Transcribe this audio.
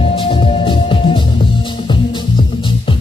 (no speech)